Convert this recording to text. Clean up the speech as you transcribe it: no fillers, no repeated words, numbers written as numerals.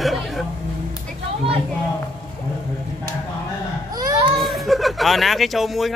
អើណាគេចូលមួយ។